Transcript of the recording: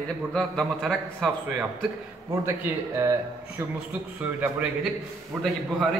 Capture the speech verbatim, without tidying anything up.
Burada damıtarak saf su yaptık. Buradaki e, şu musluk suyu da buraya gelip buradaki buharı.